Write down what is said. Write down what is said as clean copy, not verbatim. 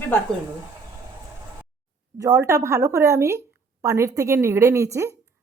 বার করে নেব। জলটা ভালো করে আমি পানির থেকে নিগড়ে নিয়েছি।